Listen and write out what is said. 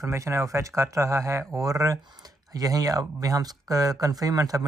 Information है वो fetch कर रहा है और यही अब हम confirm and submit.